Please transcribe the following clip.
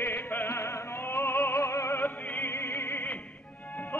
O'Sea.